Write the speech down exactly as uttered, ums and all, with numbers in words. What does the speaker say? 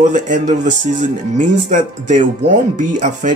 The end of the season means that they won't be affected.